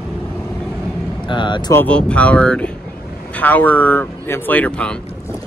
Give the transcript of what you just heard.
12 volt powered power inflator pump.